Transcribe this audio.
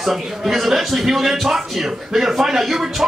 Because eventually people are going to talk to you. They're going to find out you're retarded.